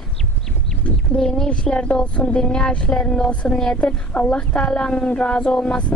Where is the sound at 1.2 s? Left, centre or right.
Centre.